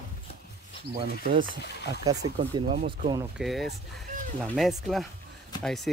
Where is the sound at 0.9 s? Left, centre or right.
Right.